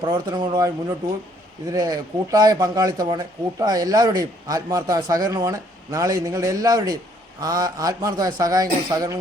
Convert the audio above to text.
പ്രവർത്തനങ്ങളുമായി മുന്നോട്ട് പോകും. ഇതിന്റെ കൂട്ടായ പങ്കാളിത്തമാണ്, കൂട്ടായ എല്ലാവരുടെയും ആത്മാർത്ഥ സഹകരണമാണ്. നാളെ നിങ്ങളുടെ എല്ലാവരുടെയും ആത്മാർത്ഥമായ സഹായങ്ങളും സഹകരണങ്ങളും.